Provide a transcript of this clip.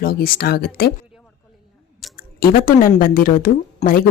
Vlog ಇಷ್ಟ ಆಗುತ್ತೆ. ಇವತ್ತು ನಾನು ಬಂದಿರೋದು.